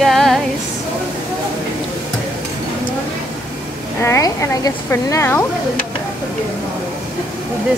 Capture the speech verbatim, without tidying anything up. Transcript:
Guys. All right, and I guess for now, this.